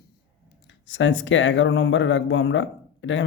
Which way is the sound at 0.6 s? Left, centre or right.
Left.